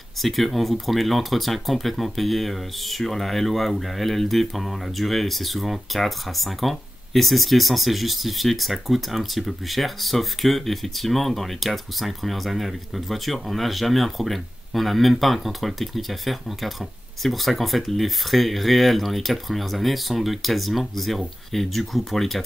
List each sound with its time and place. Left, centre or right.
0.2 s speech: centre